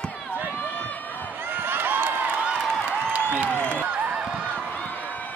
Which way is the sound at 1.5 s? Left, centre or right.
Right.